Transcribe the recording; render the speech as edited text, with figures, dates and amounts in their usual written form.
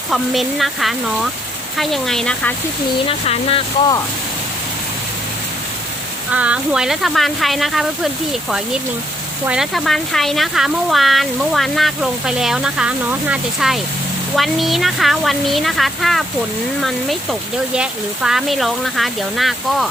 คอมเมนต์นะคะเนาะถ้ายังไงนะคะคลิปนี้นะคะนาคก็ หวยรัฐบาลไทยนะคะเพื่อนๆพี่ขออีกนิดนึงหวยรัฐบาลไทยนะคะ เมื่อวานนาคลงไปแล้วนะคะเนาะน่าจะใช่ วันนี้นะคะ วันนี้นะคะ ถ้าฝนมันไม่ตกเยอะแยะ หรือฟ้าไม่ร้องนะคะ เดี๋ยวนาคก็